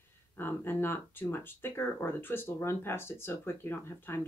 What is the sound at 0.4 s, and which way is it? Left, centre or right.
Speech, left.